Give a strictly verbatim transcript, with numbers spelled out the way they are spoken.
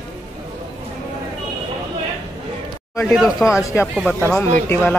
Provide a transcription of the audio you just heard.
Quality दोस्तों आज की आपको बता रहा हूँ, मिट्टी वाला।